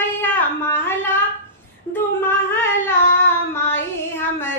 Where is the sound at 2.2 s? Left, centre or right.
Centre.